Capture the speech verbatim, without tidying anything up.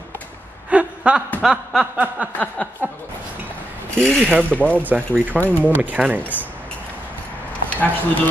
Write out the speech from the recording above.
Here we have the wild Zachary trying more mechanics. Actually do.